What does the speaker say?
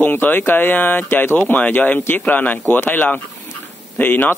Phun tới cái chai thuốc mà do em chiết ra này của Thái Lan thì nó.